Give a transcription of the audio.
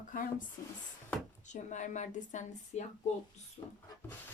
Bakar mısınız? Şöyle mermer desenli siyah goldlusu.